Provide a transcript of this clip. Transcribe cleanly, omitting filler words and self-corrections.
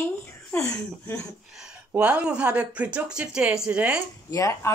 Well, we've had a productive day today. Yeah.